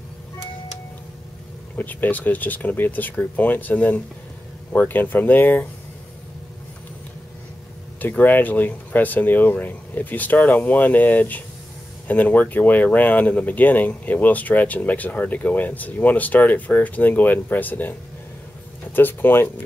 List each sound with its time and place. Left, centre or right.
1.8 s speech: left
8.0 s speech: left
18.9 s speech: left